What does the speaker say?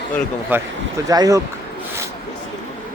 ওরকম হয়। তো যাই হোক।